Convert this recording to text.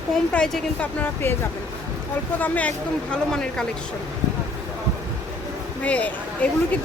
কম প্রাইজে কিন্তু আপনারা পেয়ে যাবেন, অল্প দামে একদম ভালো মানের কালেকশন। ভাই, এগুলো কি?